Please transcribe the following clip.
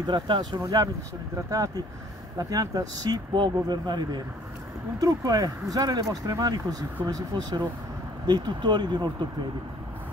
Gli amidi sono idratati, la pianta si può governare bene. Un trucco è usare le vostre mani così, come se fossero dei tutori di un ortopedico.